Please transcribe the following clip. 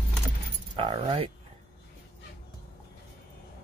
All right.